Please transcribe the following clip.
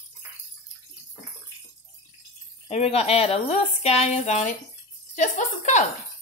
And we're going to add a little scallions on it, just for some color.